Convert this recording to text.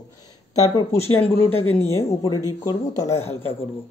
তারপর প্রুশিয়ান ব্লুটাকে নিয়ে উপরে ডিপ করব, তলায় হালকা করব।